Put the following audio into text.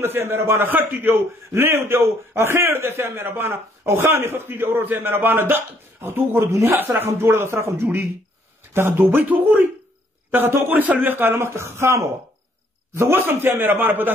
صاحب مهربانه، خټې دی او لیو دی او خیر دی صاحب مهربانه، او خامې خښتې دی ورور صاحب مهربانه. دا او ته وګوره دنیا سره هم جوړه ده، سره هم جوړېږي. دغه دوبۍ ته وګورئ، دغه ته وګورئ، 40 کاله مخکې خامه وه. زه اوس هم صاحب مهربانه په.